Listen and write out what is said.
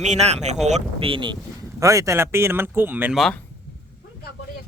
มีน้ำให้โฮดปีนี้ เฮ้ย แต่ละปีน่ะมันกุ้มแม่นบ่ มันก็บ่ได้อยาก